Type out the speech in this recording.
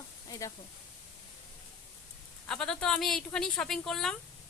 এই দেখো, আপাতত আমি এইটুখানি শপিং করলাম।